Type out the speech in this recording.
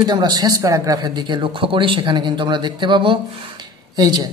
যদি আমরা শেষ প্যারাগ্রাফের দিকে লক্ষ্য করি, সেখানে কিন্তু আমরা দেখতে পাবো এই যে।